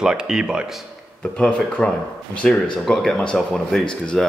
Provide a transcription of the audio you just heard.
Like e-bikes, the perfect crime. I'm serious, I've got to get myself one of these because